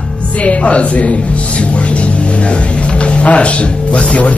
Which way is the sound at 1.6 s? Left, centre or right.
Left.